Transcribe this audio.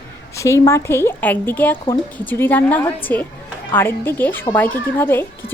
সেই মাঠেই একদিকে এখন খিচুড়ি রান্না হচ্ছে, আরেকদিকে সবাইকে কিভাবে।